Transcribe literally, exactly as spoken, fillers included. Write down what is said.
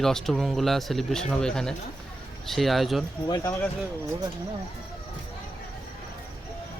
Ashtamangala celebration হবে এখানে, সেই আয়োজন। মোবাইলটা আমার কাছে, ওর কাছে না।